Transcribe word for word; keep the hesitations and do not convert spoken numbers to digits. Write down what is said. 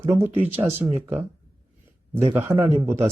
그런 것도 있지 않습니까? 내가 하나님보다.